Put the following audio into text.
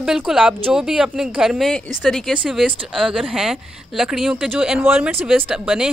बिल्कुल, आप जो भी अपने घर में इस तरीके से वेस्ट अगर हैं, लकड़ियों के जो एनवायरनमेंट से वेस्ट बने।